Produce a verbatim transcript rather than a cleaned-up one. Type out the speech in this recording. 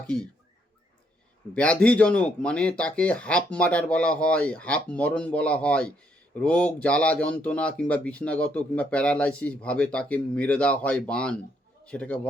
বাকি। ব্যাধিজনক মানে তাকে হাফ মার্ডার বলা হয়, হাফ মরণ বলা হয়। রোগ, জ্বালা যন্ত্রণা কিংবা বিছানাগত কিংবা প্যারালাইসিস ভাবে তাকে মেরে দেওয়া হয় বান, সেটাকে।